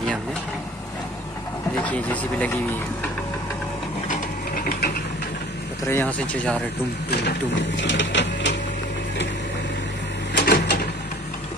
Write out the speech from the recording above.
हमने। देखिए जेसीबी लगी हुई है, पत्थर यहाँ से नीचे जा रहे टुम टुम टुम।